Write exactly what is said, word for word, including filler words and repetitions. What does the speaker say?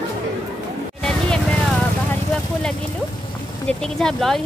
Finally ଆମେ ବାହାରିବାକୁ ଲାଗିଲୁ। ଯେତିକି ଯାହା ବ୍ଲଗ୍।